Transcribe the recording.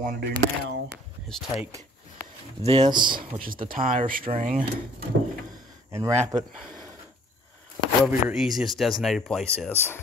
I want to do now is take this, which is the tire string, and wrap it wherever your easiest designated place is.